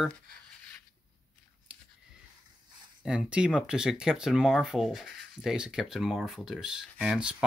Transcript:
Een team-up tussen Captain Marvel, deze Captain Marvel dus, en